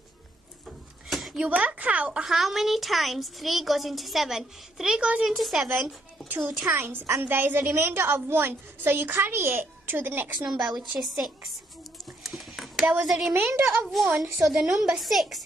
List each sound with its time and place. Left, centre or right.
0.7 s a sound: centre
1.5 s speech: centre
2.3 s a woman's voice: centre
6.2 s a woman's voice: right
11.1 s a woman's voice: centre
12.2 s a sound: centre
13.0 s a woman's voice: centre
13.3 s a woman's voice: right
13.7 s a woman's voice: centre